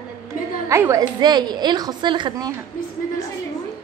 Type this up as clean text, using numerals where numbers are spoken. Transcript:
أيوه، إزاي؟ إيه الخاصية اللي خدناها؟ Miss، middle small.